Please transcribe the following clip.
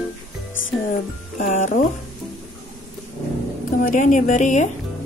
Separuh. Kemudian diberi ya.